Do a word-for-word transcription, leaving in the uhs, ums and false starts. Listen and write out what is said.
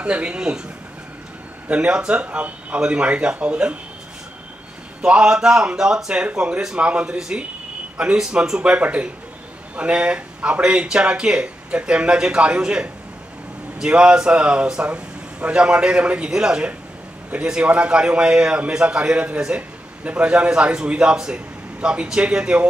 ને વિનમું છું. ધન્યવાદ સર, આપ આ બધી માહિતી આપવા બદલ. તો આ હતા અમદાવાદ શહેર કોંગ્રેસ મહામંત્રી શ્રી અનીસ મનસુખભાઈ પટેલ. અને આપણે ઈચ્છા રાખીએ કે તેમના જે કાર્યો છે, જેવા પ્રજા માટે તેમણે કીધેલા છે કે જે સેવાના કાર્યોમાં એ હંમેશા કાર્યરત રહેશે અને પ્રજાને સારી સુવિધા આપશે, તો આપ ઈચ્છીએ કે તેઓ.